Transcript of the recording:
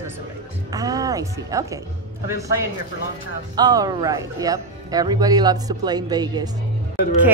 In Vegas. Ah, I see. Okay. I've been playing here for a long time. All right. Yep. Everybody loves to play in Vegas.